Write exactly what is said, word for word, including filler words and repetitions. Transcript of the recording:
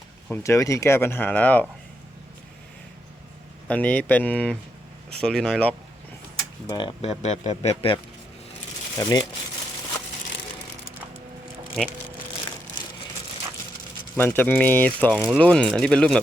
ผมเจอวิธีแก้ปัญหาแล้ว อันนี้เป็น solenoid lock แบบแบบแบบแบบแบบแบบแบบนี้ นี่ มันจะมีสองรุ่น อันนี้เป็นรุ่นแบบ